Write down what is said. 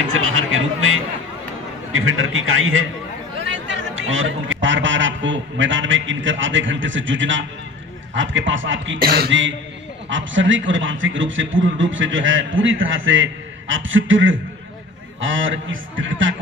से बाहर के रूप में डिफेंडर की इकाई है और उनके बार बार आपको मैदान में इनकर आधे घंटे से जूझना, आपके पास आपकी एनर्जी, आप शारीरिक और मानसिक रूप से पूर्ण रूप से जो है पूरी तरह से आप सुदृढ़ और इस दृढ़ता को।